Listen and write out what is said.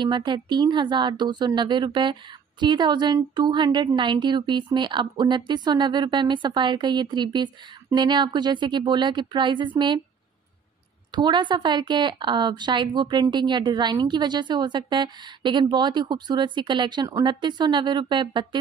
कीमत है 3290 रुपये, 3290 रुपीज़ में। अब 2990 रुपये में सफ़ायर का ये 3 पीस। मैंने आपको जैसे कि बोला कि प्राइजेस में थोड़ा सा फ़र्क है, शायद वो प्रिंटिंग या डिज़ाइनिंग की वजह से हो सकता है, लेकिन बहुत ही खूबसूरत सी कलेक्शन 2990 रुपये, 32।